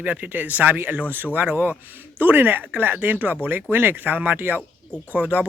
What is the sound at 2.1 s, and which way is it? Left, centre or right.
Speech, right.